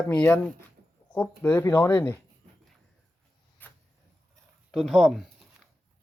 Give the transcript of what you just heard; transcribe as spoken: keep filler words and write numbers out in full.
มีอัน ครบเลยพี่น้องได้นี่ ต้นหอม